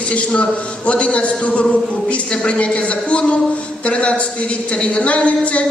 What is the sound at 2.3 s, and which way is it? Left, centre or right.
Speech, centre.